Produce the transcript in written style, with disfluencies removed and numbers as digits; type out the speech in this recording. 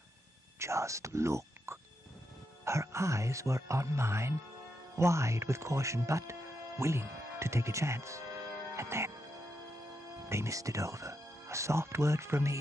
Just look. Her eyes were on mine, wide with caution, but willing to take a chance. And then they misted over. A soft word from me.